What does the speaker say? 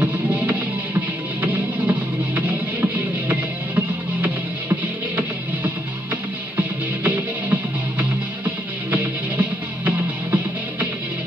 (no speech)